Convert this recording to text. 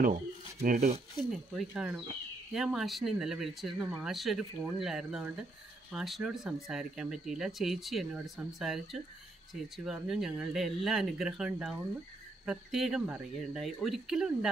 നേരിട്ട്? പിന്നെ പോയി കാണും. ഞാൻ മാഷിനെ ഇന്നലെ വിളിച്ചിരുന്നു. മാഷൊരു ഫോണിലായിരുന്നു, അതുകൊണ്ട് മാഷിനോട് സംസാരിക്കാൻ പറ്റിയില്ല. ചേച്ചി എന്നോട് സംസാരിച്ചു. ചേച്ചി പറഞ്ഞു ഞങ്ങളുടെ എല്ലാ അനുഗ്രഹം ഉണ്ടാവുമെന്ന് പ്രത്യേകം പറയുകയുണ്ടായി. ഒരിക്കലും.